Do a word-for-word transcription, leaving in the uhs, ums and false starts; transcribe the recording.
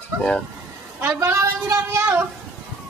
Yeah. Ay, van a venir arriados.